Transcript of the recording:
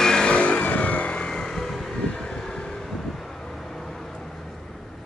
(no speech)